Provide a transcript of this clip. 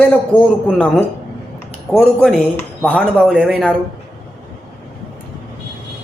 కోరుకున్నాము. కోరుకొని మహానుభావులు ఏమైనారు?